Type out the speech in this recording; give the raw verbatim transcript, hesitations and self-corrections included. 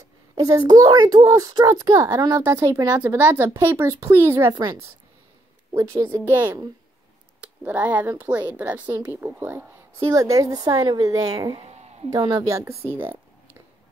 It says, "Glory to Arstotzka!" I don't know if that's how you pronounce it, but that's a Papers, Please reference, which is a game that I haven't played, but I've seen people play. See, look, there's the sign over there. Don't know if y'all can see that.